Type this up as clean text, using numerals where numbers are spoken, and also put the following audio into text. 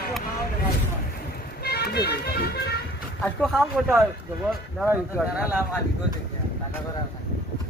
আজকে কাম করতে হয়, জবর দাঁড়া দিতে হয়। তারা লাভ খালি করে দেখিয়া, টাকা করার।